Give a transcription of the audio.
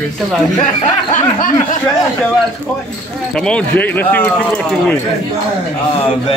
Come on, Jake. Let's see what you're working with. Oh, man.